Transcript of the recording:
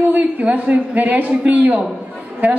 Улыбки, ваш горячий прием.